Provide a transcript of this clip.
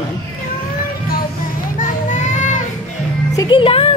Sige lang.